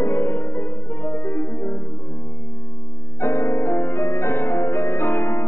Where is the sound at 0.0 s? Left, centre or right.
Left.